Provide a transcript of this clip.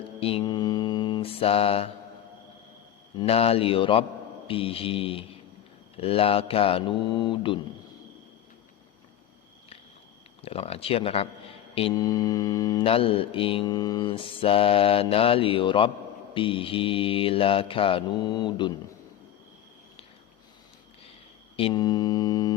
อินซา นาลิร็อบบิฮิ ลากานูดุน เดี๋ยวลองอ่านเชื่อมนะครับอินนัลอินซานาลิร็อบบิฮิลากานูดุน อิน